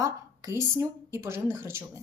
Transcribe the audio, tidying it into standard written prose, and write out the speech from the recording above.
кисню і поживних речовин.